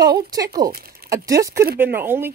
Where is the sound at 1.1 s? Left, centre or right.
Centre.